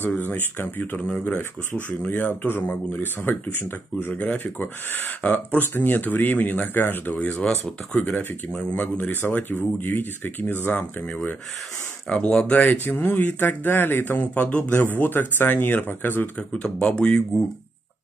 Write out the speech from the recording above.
Значит, компьютерную графику. Слушай, ну я тоже могу нарисовать точно такую же графику. Просто нет времени на каждого из вас вот такой графики могу нарисовать, и вы удивитесь, какими замками вы обладаете, ну и так далее, и тому подобное. Вот акционер показывает какую-то бабу-ягу.